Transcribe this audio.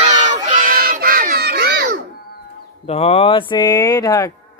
ढ से।